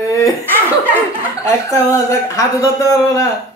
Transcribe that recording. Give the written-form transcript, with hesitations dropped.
এক চামচ হাতে ধরতে পারবো না।